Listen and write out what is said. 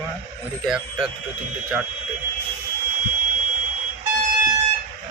ওদিকে একটা, দুটো, তিনটে, চারটে।